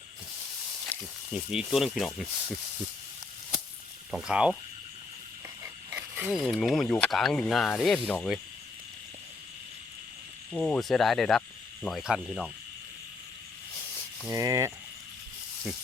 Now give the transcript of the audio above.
นี่อีกตัวหนึ่งพี่น้อง ทองขาว นี่หนูมันอยู่กลางบิ่งนาเด้พี่น้องเอ้ย โอ้เสียดายได้ดักหน่อยขั้นพี่น้อง นี่